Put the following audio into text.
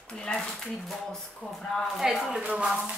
Quelli là, i frutti di bosco, fragola. Tu li provasti.